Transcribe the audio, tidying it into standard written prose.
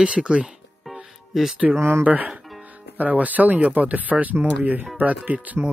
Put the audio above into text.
Basically, is to remember that I was telling you about the first movie, Brad Pitt's movie.